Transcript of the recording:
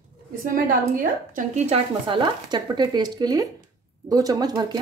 इसमें मैं डालूंगी अब चंकी चाट मसाला चटपटे टेस्ट के लिए 2 चम्मच भर के।